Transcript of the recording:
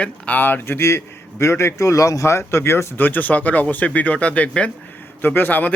আর যদি ভিডিওটা একটু লং হয় তো ভিউয়ার্স ধৈর্য সহকারে অবশ্যই ভিডিওটা দেখবেন। তো ভিউয়ার্স, আমাদের।